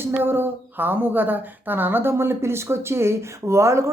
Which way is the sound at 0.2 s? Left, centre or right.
Right.